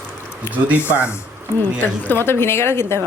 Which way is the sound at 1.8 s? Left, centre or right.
Left.